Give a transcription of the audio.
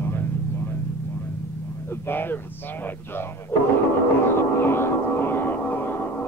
A virus wiped out.